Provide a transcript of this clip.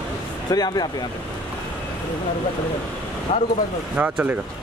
Sir यहाँ पे, यहाँ पे, यहाँ पे। हाँ रुको बस बस। हाँ चलेगा।